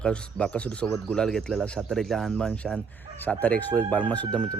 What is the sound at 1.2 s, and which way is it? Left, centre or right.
Speech, centre.